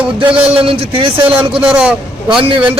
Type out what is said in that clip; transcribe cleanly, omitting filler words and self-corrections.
ఉద్యోగాల నుంచి తీసేయాలనుకున్నారో వారిని వెంటనే.